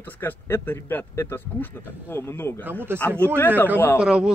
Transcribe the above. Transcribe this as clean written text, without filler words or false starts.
Скажет, это, ребят, это скучно, такого много. Кому-то симфония, вот это кому паровоз.